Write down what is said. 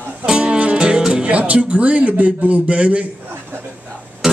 I'm too green to be blue, baby.